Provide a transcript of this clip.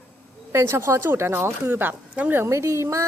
เป็นเฉพาะจุดอะเนาะคือแบบน้ำเหลืองไม่ดีมา